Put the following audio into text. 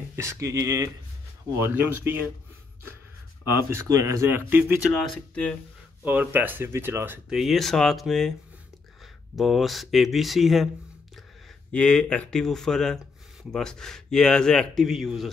इसके ये वॉल्यूम्स भी हैं, आप इसको as a active भी चला सकते हैं और पैसिव भी चला सकते हैं। ये साथ में बॉस ABC है, ये एक्टिव वूफर है, बस ये as a active he use.